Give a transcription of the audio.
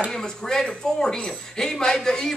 Him, is created for Him. He made the evil.